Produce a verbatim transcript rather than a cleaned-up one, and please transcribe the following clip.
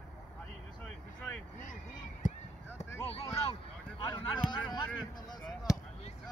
Ahí, eso es, eso es. Good, good. Go, go, Raúl. Aaron, Aaron, Aaron, Martín.